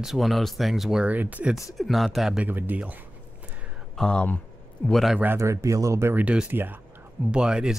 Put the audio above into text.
It's one of those things where it's not that big of a deal. Would I rather it be a little bit reduced? Yeah. But it's